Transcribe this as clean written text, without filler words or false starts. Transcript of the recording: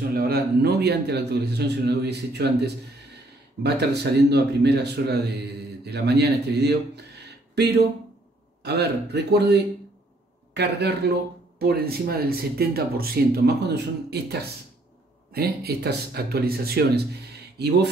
La verdad, no vi antes la actualización, si no lo hubiese hecho antes. Va a estar saliendo a primeras horas de la mañana este video. Pero, a ver, recuerde cargarlo por encima del 70%, más cuando son estas actualizaciones. Y vos